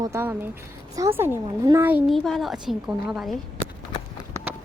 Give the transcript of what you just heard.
ကိုသွားပါမယ်။စားဆိုင်တွေမှာ2နာရီနီးပါးလောက်အချိန်ကုန်သွားပါတယ်။